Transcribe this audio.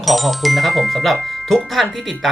ขอขอบคุณนะครับผมสำหรับทุกท่านที่ติดตาม